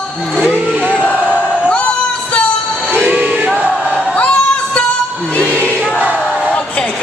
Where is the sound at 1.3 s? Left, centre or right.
Left.